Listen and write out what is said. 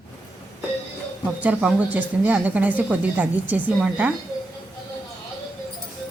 పప్పుచారు పొంగు వచ్చేస్తుంది, అందుకనేసి కొద్దిగా తగ్గించేసి మంట.